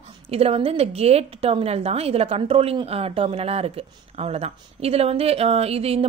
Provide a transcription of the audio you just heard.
இதில் வந்து இந்த கேட் டெர்மினல் தான் இதில் கண்ட்ரோலிங் டெர்மினலாக இருக்குது, அவ்வளோதான். இதில் வந்து இது இந்த.